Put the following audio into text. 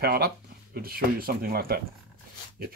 Powered up, it'll show you something like that. It